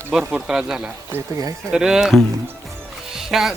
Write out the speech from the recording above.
भरपूर त्रास झाला. तर ह्या.